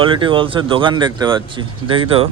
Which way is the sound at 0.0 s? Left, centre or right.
Centre.